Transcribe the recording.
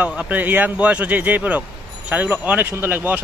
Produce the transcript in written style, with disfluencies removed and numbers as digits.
আপনার ইয়াং বয়স যেই পরক শাড়িগুলো অনেক সুন্দর লাগবে।